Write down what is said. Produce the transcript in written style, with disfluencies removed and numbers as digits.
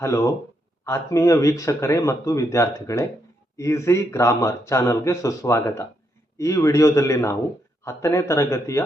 Hello ಆತ್ಮೀಯ ವೀಕ್ಷಕರೇ ಮತ್ತು ವಿದ್ಯಾರ್ಥಿಗಳೇ, ಈಸಿ ಗ್ರಾಮರ್ ಚಾನಲ್ಗೆ ಸುಸ್ವಾಗತ. ಈ ವಿಡಿಯೋದಲ್ಲಿ ನಾವು 10ನೇ ತರಗತಿಯ.